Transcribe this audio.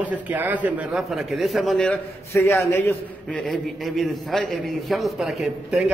Que hacen, ¿verdad? Para que de esa manera sean ellos evidenciados para que tengan.